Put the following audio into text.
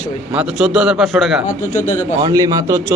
মাত্র 14,500 টাকা। মাত্র 14,500। অনলি মাত্র।